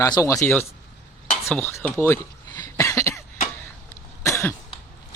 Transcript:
นะ ส่งกะสีชมพูอีก